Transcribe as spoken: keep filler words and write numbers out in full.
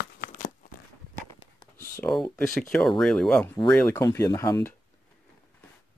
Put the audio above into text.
So they secure really well, really comfy in the hand.